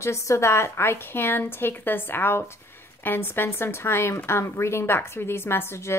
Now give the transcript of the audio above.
Just so that I can take this out and spend some time reading back through these messages.